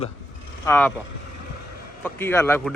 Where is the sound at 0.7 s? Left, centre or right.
Centre.